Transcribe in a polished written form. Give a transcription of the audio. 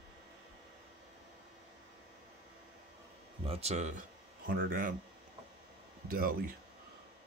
That's a 100 amp Daly.